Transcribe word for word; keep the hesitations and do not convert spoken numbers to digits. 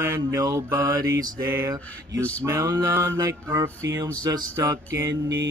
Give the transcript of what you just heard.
And nobody's there. You smell like perfumes are stuck in the